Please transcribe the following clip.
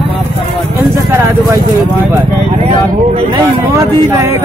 इनसे करा दो भाई, नहीं मोदी रहेगा।